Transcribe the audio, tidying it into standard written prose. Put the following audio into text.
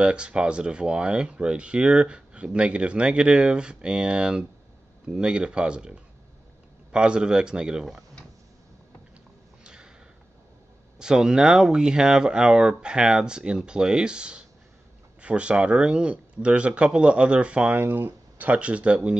X, positive Y right here, negative, negative, and negative, positive. Positive X, negative Y. So now we have our pads in place for soldering. There's a couple of other fine touches that we